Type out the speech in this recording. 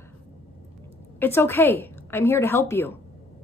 It's okay. I'm here to help you.